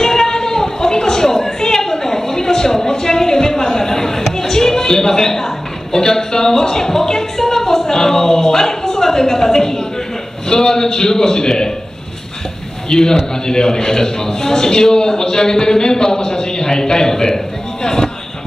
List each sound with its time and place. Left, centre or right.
0.0 s a sound: left
10.5 s a man's voice: left
12.9 s a man's voice: left
13.5 s a man's voice: left